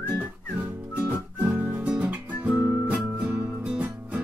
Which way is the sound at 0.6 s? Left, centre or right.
Right.